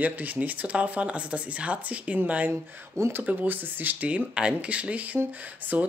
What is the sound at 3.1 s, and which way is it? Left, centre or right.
Speech, right.